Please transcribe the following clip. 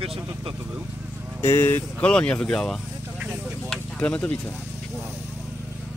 Pierwszym to kto to był? Kolonia wygrała. Klementowice.